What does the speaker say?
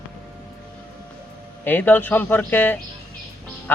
এই দল সম্পর্কে।